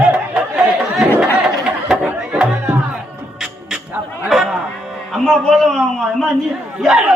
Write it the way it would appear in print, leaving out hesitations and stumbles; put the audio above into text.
அம்மா போல அம்மா நீ.